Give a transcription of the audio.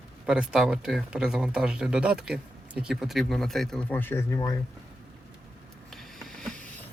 Переставити, перезавантажити додатки, які потрібно на цей телефон, що я знімаю.